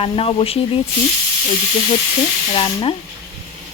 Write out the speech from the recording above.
রান্নাও বসিয়ে দিয়েছি, ওইদিকে হচ্ছে রান্না।